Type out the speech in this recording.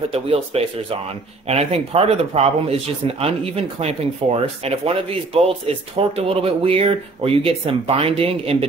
Put the wheel spacers on, and I think part of the problem is just an uneven clamping force, and if one of these bolts is torqued a little bit weird or you get some binding in